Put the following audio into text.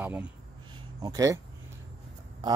Problem. Okay.